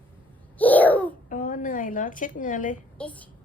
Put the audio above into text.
หิว อ๋อเหนื่อยเหรอเช็ดเหงื่อเลย It's